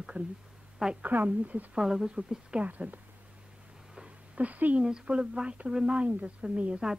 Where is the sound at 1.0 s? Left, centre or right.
Right.